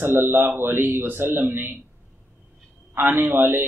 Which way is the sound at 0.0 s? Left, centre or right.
Right.